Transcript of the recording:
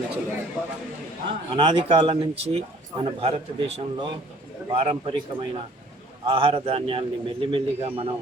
అనాది కాలం నుంచి మన భారతదేశంలో పారంపరికమైన ఆహార ధాన్యాల్ని మెల్లిమెల్లిగా మనం.